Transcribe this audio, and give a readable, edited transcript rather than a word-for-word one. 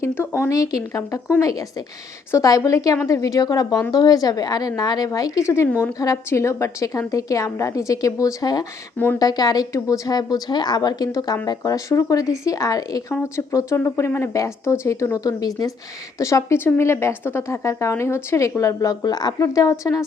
কিন্তু অনেক ইনকামটা কমে গেছে। সো তাই বলে কি আমাদের ভিডিও করা বন্ধ হয়ে যাবে? আরে না রে ভাই, কিছুদিন মন খারাপ ছিল, বাট সেখান থেকে আমরা নিজেকে বোঝায়া, মনটাকে আরেকটু বোঝায় বোঝায় আবার কিন্তু কামব্যাক করা শুরু করে দিছি। আর এখন হচ্ছে প্রচণ্ড পরিমাণে ব্যস্ত, যেহেতু নতুন বিজনেস, তো সব কিছু মিলে ব্যস্ততা থাকার কারণে হচ্ছে রেগুলার ব্লগগুলো আপলোড দেওয়া হচ্ছে না।